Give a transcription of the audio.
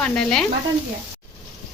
వండలే. Mutton.